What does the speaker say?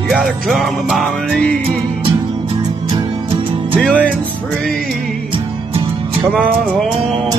You gotta come with Mama Lee, feeling free. Come on home.